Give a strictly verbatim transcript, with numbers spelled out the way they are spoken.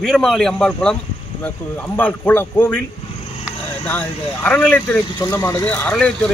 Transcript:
வீரமாகாளி அம்பாள் குளம், அம்பாள் குள கோவில் நான் இது அறநிலையத்துறைக்கு சொந்தமானது. அறநிலையத்துறை.